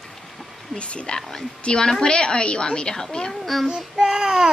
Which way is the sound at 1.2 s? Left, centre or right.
Centre.